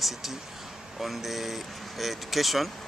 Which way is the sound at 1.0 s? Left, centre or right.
Centre.